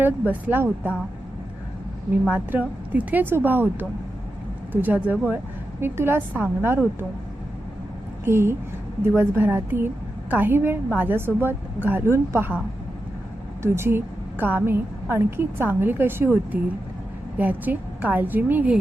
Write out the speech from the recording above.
खेळत बसला होता. मी मात्र तिथेच उभा होतो तुझ्याजवळ. मी तुला सांगणार होतो की दिवसभरातील काही वेळ माझ्यासोबत घालवून पहा. तुझी कामे आणखी चांगली कशी होतील याची काळजी मी घेईन.